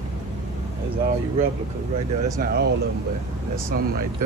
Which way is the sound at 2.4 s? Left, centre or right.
Right.